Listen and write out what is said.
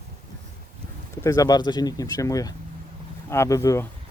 Tutaj za bardzo się nikt nie przejmuje. Aby było.